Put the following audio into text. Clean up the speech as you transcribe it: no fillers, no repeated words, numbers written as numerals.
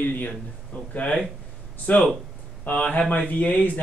Okay, so I have my VAs.